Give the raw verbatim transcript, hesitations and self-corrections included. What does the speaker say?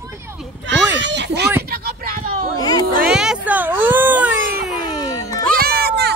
Uy, uy. Eso, uy.